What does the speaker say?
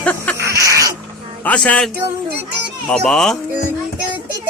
Asel. Baba.